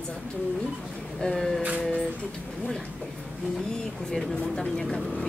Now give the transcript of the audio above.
Isan-jaton'ny tetibola ny gouvernement tamin'ny ankapobeny.